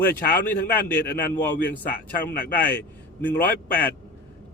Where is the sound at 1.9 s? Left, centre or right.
Left.